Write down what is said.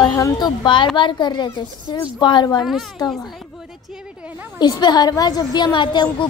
और हम तो बार बार कर रहे थे, सिर्फ बार बार निस्ता बार। बहुत अच्छी है बेटू, है ना? इस पे हर बार जब भी हम आते हैं हमको।